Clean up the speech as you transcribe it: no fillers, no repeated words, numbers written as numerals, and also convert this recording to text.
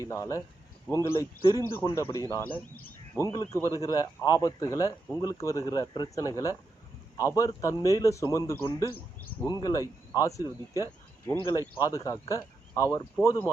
உங்களை தெரிந்து கொண்டபடியினால உங்களுக்கு வருகிற ஆபத்துகளை, உங்களுக்கு வருகிற பிரச்சனைகளை அவர் தன்மேல சுமந்து கொண்டு உங்களை ஆசீர்வதிக்க, உங்களை பாதுகாக்க அவர் போதுமான.